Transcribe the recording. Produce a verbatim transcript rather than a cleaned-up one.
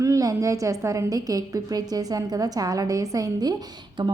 Enjoy చేస్తారండి. Cake prepare చేశాను కదా, చాలా డేస్ అయింది. ఇంకా.